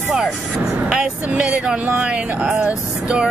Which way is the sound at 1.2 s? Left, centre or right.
Right.